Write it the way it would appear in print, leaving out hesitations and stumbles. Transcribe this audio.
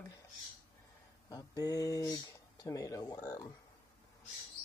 A big tomato worm.